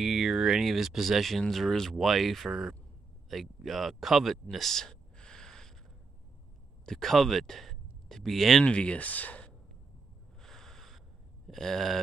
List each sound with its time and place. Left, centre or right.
0.0 s speech: centre
6.9 s speech: centre
8.6 s speech: centre
10.4 s a sound: centre
11.4 s speech: centre